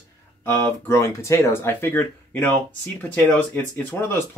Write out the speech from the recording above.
of growing potatoes. I figured, you know, seed potatoes, it's one of those